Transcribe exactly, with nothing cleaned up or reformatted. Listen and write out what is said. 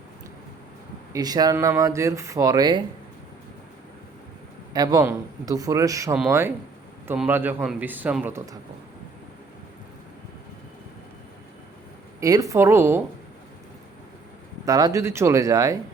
ঈশার নামাজের পরে এবং দুপুরের সময় তোমরা যখন বিশ্রামরত থাকো। এরপরও তারা যদি চলে যায়।